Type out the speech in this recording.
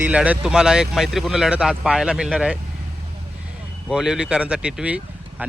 ती लढत तुम्हाला एक मैत्रीपूर्ण लढत आज पाहायला मिळणार आहे. गोलिवलीकरांचा टिटवी आणि.